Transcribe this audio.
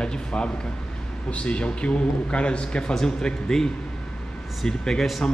De fábrica, ou seja, o que o cara quer fazer um track day, se ele pegar essa